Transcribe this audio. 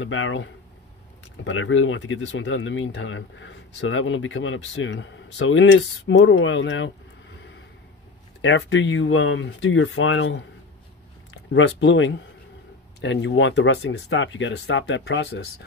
The barrel, but I really want to get this one done in the meantime, so that one will be coming up soon. So in this motor oil now, after you do your final rust bluing and you want the rusting to stop, you got to stop that process.